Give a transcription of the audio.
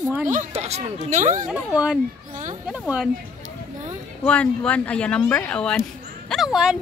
One. Taas man gud No? Anong one? Ha? Anong one? No? One, one. Ayan, number? Ah, one. Anong one?